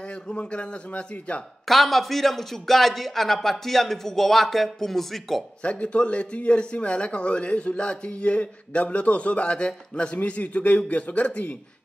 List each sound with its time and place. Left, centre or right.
0.0 s a man's voice: left
1.7 s a man's voice: centre
5.6 s a man's voice: left